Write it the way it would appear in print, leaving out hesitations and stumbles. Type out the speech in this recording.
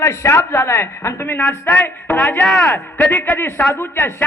शाप झालाय आणि तुम्ही नाचताय. राजा, कधी कधी साधूच्या.